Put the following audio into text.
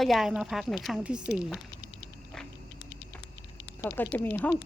ยายมาพักในครั้งที่สี่ เขาก็จะมีห้อง